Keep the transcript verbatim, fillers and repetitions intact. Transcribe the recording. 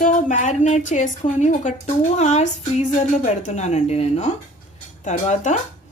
So marinate చేసుకొని ఒక two hours ఫ్రీజర్లో పెడుతున్నానండి నేను. తర్వాత.